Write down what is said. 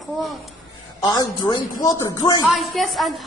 Water. I drink water. Great. I kiss and.